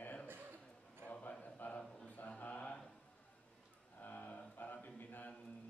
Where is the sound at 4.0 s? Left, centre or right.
Left.